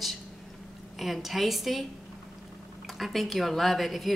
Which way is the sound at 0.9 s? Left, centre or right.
Centre.